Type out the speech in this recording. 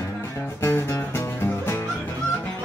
(no speech)